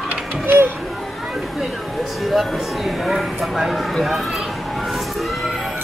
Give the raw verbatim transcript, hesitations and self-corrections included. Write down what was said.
Sila kasi, no? Patay siya.